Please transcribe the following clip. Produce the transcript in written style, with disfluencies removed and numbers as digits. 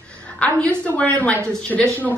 I'm used to wearing like just traditional